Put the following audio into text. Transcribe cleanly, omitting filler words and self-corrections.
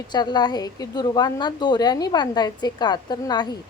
विचारलं आहे की दुर्वांना दोऱ्याने बांधायचे का, तर नाही.